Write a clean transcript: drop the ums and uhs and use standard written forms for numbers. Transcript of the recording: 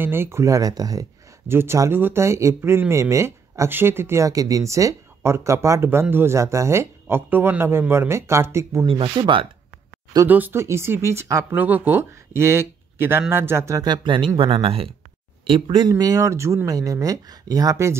महीने ही खुला रहता है, जो चालू होता है अप्रैल मई में अक्षय तृतीया के दिन से और कपाट बंद हो जाता है अक्टूबर नवंबर में कार्तिक पूर्णिमा के बाद। तो दोस्तों इसी बीच आप लोगों को ये केदारनाथ यात्रा का प्लानिंग बनाना है। अप्रैल मई और जून महीने में यहाँ पे।